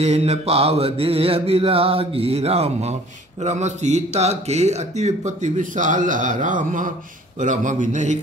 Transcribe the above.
न पाव दे अभिरागी रामा। राम सीता के अति विपति विशाला रामा। राम विनय।